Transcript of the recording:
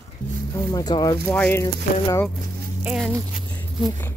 Oh my god, White Inferno and.